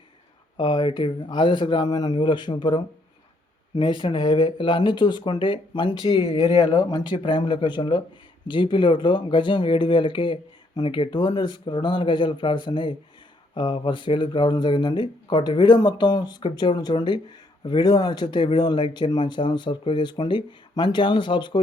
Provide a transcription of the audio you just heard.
ఇటు ఆదర్శ గ్రామీణ new Lakshmipuram, national highway, ఇలా అన్నీ చూసుకుంటే మంచి ఏరియాలో, మంచి ప్రైమ్ లొకేషన్లో, జీపీ లేఅవుట్లో గజం 7,000కే మనకి 200 గజాల ప్లాట్స్ అనేవి ఫర్ సేల్కి రావడం జరిగిందండి. కాబట్టి వీడియో మొత్తం స్కిప్ చేయకుండా చూడండి. వీడియో నచ్చితే వీడియోని లైక్ చేయండి, మన ఛానల్ సబ్స్క్రైబ్ చేసుకోండి. మన ఛానల్ సబ్స్క్రైబ్.